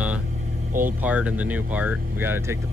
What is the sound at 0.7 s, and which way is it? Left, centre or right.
Speech, right.